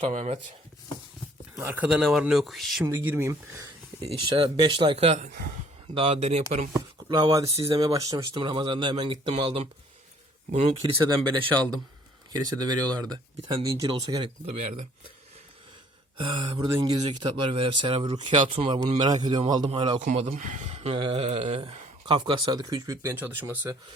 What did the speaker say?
Mehmet. Arkada ne var ne yok. Şimdi girmeyeyim. İşte 5 like'a daha derin yaparım. Kurtlar Vadisi izlemeye başlamıştım Ramazan'da. Hemen gittim aldım. Bunu kiliseden beleşe aldım. Kilisede veriyorlardı. Bir tane de İncil olsa gerek burada bir yerde. Burada İngilizce kitaplar ve Sera ve Rukiye Hatun var. Bunu merak ediyorum. Aldım, hala okumadım. Kafkasya'daki Üç Büyüklerin Çalışması.